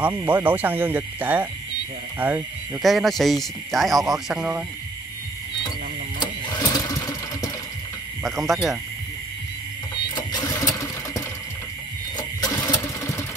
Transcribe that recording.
Không, đổ xăng vô giật chạy á. Ừ, rồi cái nó xì chảy ọt ọt xăng vô đó. Năm mấy. Bật công tắc chưa?